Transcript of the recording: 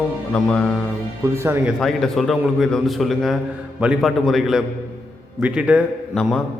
நம்ம புதுசாக நீங்கள் சாய்கிட்ட சொல்கிறவங்களுக்கும் இதை வந்து சொல்லுங்கள். வழிபாட்டு முறைகளை விட்டுட்டு நம்ம.